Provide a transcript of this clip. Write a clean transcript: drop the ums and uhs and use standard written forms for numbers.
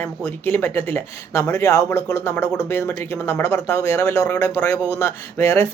നമുക്ക് ഒരിക്കലും പറ്റത്തില്ല. നമ്മൾ രാവും വെളുക്കോളും നമ്മുടെ കുടുംബം ചെയ്തുകൊണ്ടിരിക്കുമ്പോൾ നമ്മുടെ ഭർത്താവ് വേറെ വല്ലവരുടെയും പുറകെ പോകുന്ന വേറെ.